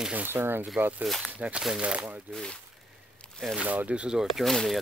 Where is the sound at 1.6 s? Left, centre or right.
Centre.